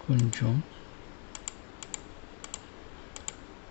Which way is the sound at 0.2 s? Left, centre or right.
Centre.